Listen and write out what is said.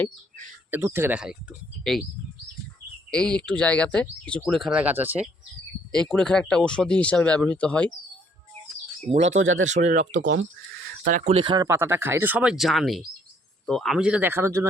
দূর থেকে দেখাই একটু। এই এই একটু জায়গাতে কিছু কুলেখাড়া গাছ আছে। এই কুলেখাড়া একটা ঔষধি হিসাবে ব্যবহৃত হয়। মূলত যাদের শরীরে রক্ত কম তারা কুলেখাড়ার পাতাটা খায়, এটা সবাই জানে। তো আমি যেটা দেখানোর জন্য।